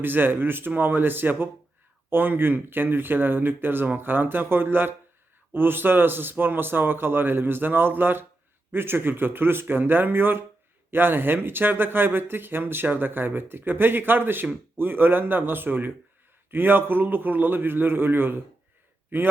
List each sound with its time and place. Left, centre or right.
0.0 s speech: right